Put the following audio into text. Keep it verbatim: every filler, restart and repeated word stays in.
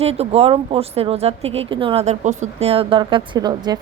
যেহেতু গরম পড়ছে, রোজার থেকেই কিন্তু ওনাদের প্রস্তুত নেওয়া দরকার ছিল যে।